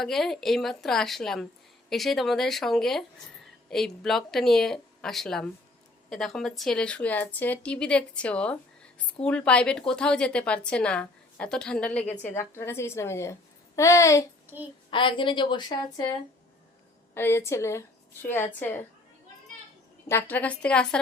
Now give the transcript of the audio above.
আগে এইমাত্র আসলাম, এসে তোমাদের সঙ্গে এই ব্লগটা নিয়ে আসলাম। এ দেখো আমার ছেলে শুয়ে আছে, টিভি দেখছে। ও স্কুল প্রাইভেট কোথাও যেতে পারছে না, এত ঠান্ডা লেগেছে। ডাক্তারের কাছে গেছিলাম। এই যে এই আর একজনে যে বসে আছে, আর এই যে ছেলে শুয়ে আছে। ডাক্তারের কাছ থেকে আসার।